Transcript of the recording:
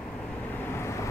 (no speech)